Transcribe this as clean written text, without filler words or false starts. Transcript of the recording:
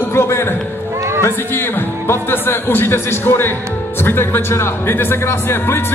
Uklobin. Mezitím bavte se, užijte si Škody, zbytek večera, mějte se krásně, Blitz.